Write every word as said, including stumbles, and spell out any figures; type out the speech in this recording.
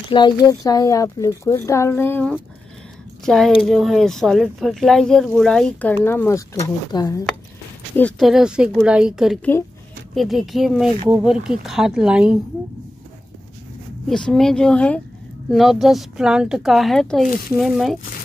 Fertiliser चाहे आप liquid डाल रहे हो, चाहे जो है सॉलिड फर्टिलाइज़र, गुड़ाई करना मस्त होता है। इस तरह से गुड़ाई करके ये देखिए मैं गोबर की खाद लाई हूँ। इसमें जो है नौ दस प्लांट का है, तो इसमें मैं।